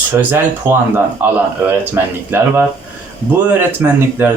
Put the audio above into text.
Sözel puandan alan öğretmenlikler var. Bu öğretmenlikler